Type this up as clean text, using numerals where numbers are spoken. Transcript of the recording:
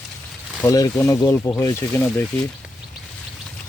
ফলের কোনো গল্প হয়েছে কিনা দেখি।